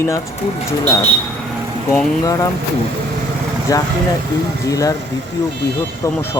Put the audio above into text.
দিনাজপুর জেলার গঙ্গারামপুর, যা কিনা এই জেলার দ্বিতীয় বৃহত্তম।